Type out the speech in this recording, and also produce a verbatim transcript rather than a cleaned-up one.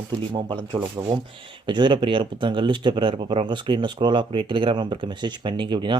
துல்லியமாக பலன் சொல்ல உதவும். இந்த ஜோதிட பரிகார புத்தகங்கள் லிஸ்ட்டை பெற போகிறவங்க ஸ்க்ரீனில் ஸ்க்ரோல் ஆகக்கூடிய டெலிகிராம் நம்பருக்கு மெசேஜ் பண்ணிங்க அப்படின்னா.